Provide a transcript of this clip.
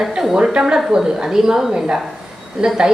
கரெக்டாக ஒரு டம்ளர் போதும், அதிகமாகவும் வேண்டாம். இல்லை.